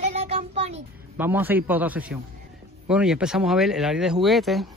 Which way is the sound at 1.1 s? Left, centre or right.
Centre.